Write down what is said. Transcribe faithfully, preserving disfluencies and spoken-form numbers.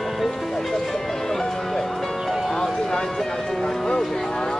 好，进来，进来，进来，好。